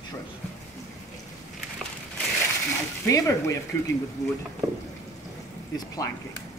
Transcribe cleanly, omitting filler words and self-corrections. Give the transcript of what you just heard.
Shrimp. My favorite way of cooking with wood is planking.